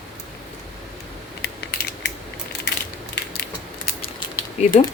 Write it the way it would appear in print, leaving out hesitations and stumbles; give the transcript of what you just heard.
ഇതും.